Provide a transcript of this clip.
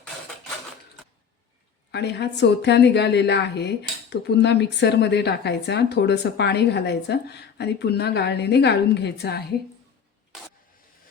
आणि हा चोथ्या निघालेला आहे तो पुन्हा मिक्सरमध्ये टाकायचा, थोडंसं पाणी घालायचं आणि पुन्हा गाळणीने गाळून घ्यायचं आहे.